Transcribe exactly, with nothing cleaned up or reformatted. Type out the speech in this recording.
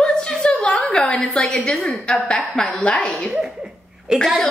Well, it's just so long ago, and it's like it doesn't affect my life. It does.